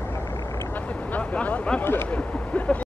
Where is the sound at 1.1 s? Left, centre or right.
Left.